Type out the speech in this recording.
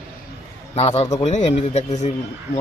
নাড়াচাড়া তো করি না, এমনিতে দেখতেছি।